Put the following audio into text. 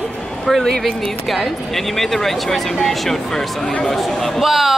We're leaving these guys. And you made the right choice of who you showed first on the emotional level. Well,